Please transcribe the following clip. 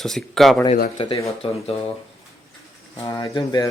So ಸಿಕ್ಕಾಪಟ್ಟೆ ಇದಾಗ್ತೈತೆ ಇವತ್ತೊಂದು. ಇದನ್ನು ಬೇರೆ.